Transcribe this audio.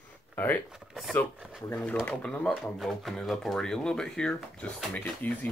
Alright, so we're gonna go and open them up. I've opened it up already a little bit here, just to make it easy.